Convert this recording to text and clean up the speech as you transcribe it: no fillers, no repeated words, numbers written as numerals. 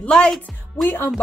Lights. We unbox.